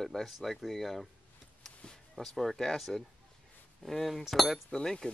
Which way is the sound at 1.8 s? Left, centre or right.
Centre.